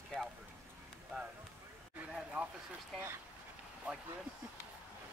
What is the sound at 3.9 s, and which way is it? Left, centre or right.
Speech, centre.